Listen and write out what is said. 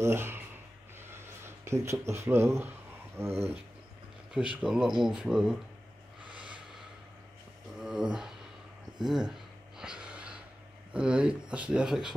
Picked up the flow. Fish got a lot more flow. Yeah. Alright, that's the FX.